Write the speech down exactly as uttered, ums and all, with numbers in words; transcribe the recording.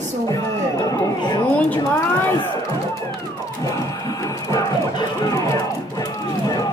Seu velho. Tô ruim demais.